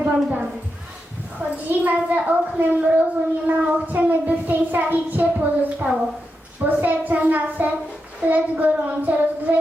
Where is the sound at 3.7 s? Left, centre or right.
Right.